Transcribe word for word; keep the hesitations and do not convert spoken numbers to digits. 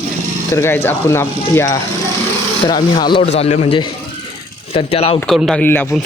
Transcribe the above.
तर गाईज, आपण आप- या तर आम्ही ऑल आउट झालो, म्हणजे तर त्याला आउट करून टाकलेले आपण.